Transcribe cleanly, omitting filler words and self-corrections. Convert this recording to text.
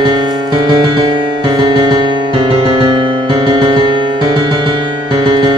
(no speech)